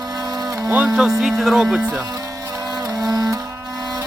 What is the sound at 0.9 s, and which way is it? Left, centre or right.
Speech, centre.